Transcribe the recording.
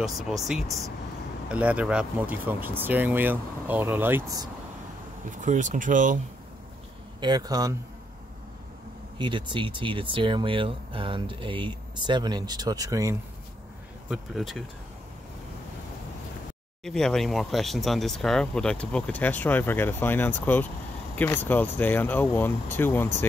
Adjustable seats, a leather wrapped multifunction steering wheel, auto lights with cruise control, aircon, heated seats, heated steering wheel, and a 7-inch touchscreen with Bluetooth. If you have any more questions on this car, would like to book a test drive or get a finance quote, give us a call today on 01 216.